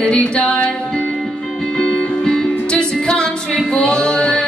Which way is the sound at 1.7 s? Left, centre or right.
Centre.